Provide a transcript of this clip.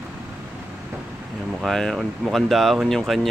Yan, mukhang dahon yung kanya.